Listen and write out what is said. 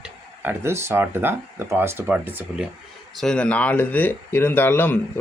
அடுத்து சாட்டு தான் இந்த பாஸ்ட் பார்ட்டிசிபிளையும். ஸோ இந்த நாலு இது இருந்தாலும்.